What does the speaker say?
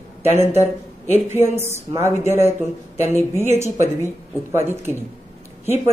त्यानंतर एल्फिन्स्टन महाविद्यालयातून त्यांनी BAची पदवी उत्पादित केली. ही.